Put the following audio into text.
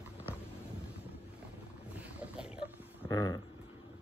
うん。